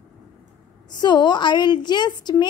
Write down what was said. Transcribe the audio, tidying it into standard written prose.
So I will just make